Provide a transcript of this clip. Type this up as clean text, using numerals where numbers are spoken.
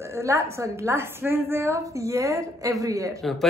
Sorry, last Wednesday of year, every year.